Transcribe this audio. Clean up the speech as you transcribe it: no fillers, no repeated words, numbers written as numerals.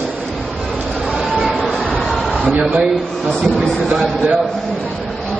A minha mãe, na simplicidade dela,